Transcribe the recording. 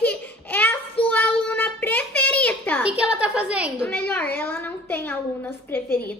É a sua aluna preferida. O que que ela tá fazendo? Ou melhor, ela não tem alunas preferidas.